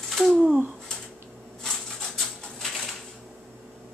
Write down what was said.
Oh.